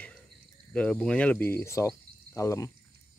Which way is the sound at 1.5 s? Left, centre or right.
Left.